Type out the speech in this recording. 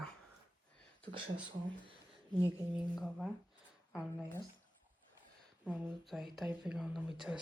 Tu krzesło, nie gamingowe, ale no jest. Mamy tutaj, tak wygląda mój cały.